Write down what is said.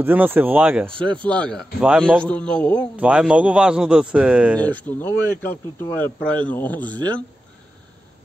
Година се влага. Се влага. Това е много, ново. Това е много важно да се... Нещо ново е, както това е правено онзи ден.